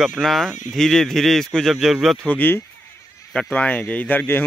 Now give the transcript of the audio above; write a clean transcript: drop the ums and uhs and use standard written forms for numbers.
अपना धीरे धीरे इसको जब ज़रूरत होगी कटवाएंगे। इधर गेहूं।